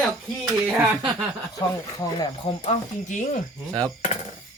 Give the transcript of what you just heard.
ขี้ ของแหลมคมอ้าวจริง ครับ